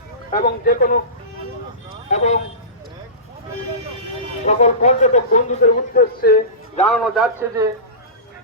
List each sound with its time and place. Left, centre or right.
0.3 s speech: left
2.0 s speech: centre
4.4 s speech: centre
7.0 s a man's voice: centre